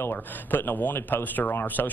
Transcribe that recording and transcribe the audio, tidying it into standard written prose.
Or putting a wanted poster on our social